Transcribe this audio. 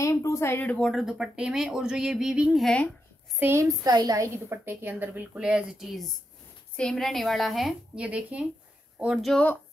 Same two sided border दुपट्टे में, और जो ये वीविंग है सेम स्टाइल आएगी दुपट्टे के अंदर, बिल्कुल as it is same रहने वाला है। ये देखें, और जो